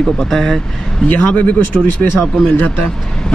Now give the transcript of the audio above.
को पता है। यहाँ पे भी कोई स्टोरेज स्पेस आपको मिल जाता है।